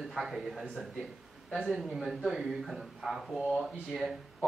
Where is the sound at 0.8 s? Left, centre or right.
Centre.